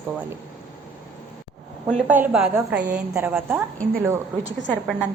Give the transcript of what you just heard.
ఉల్లిపాయలు బాగా ఫ్రై అయిన తర్వాత ఇందులో రుచికి సరిపడినంత.